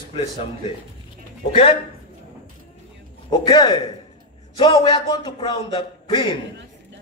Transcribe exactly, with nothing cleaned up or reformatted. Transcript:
Place someday. Okay? Okay. So we are going to crown the queen.